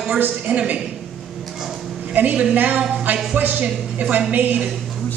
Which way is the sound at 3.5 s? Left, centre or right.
Right.